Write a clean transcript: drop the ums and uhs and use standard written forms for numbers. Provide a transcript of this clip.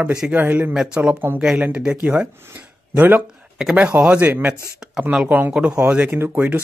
বেছিকৈ আহিলে, মেথছ অলপ কমকৈ আহিলে, তেতিয়া কি হয়? ধৰি লওক একেবাৰে সহজেই মেথছ, আপোনালোকৰ অংকটো সহজে, কিন্তু কৰিতো।